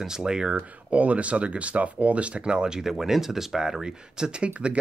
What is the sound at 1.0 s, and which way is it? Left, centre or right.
Speech, right.